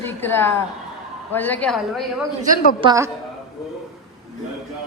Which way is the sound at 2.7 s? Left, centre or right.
Centre.